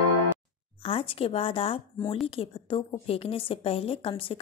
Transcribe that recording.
आज के बाद आप मूली के पत्तों को फेंकने से पहले कम से